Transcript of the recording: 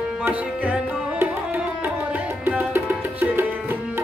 বাসি কেন মরে না, সে।